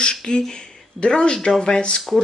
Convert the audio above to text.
Drożdżowe z.